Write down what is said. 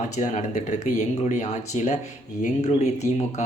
ஆட்சி தான் நடந்துகிட்ருக்கு. எங்களுடைய ஆட்சியில் எங்களுடைய திமுக.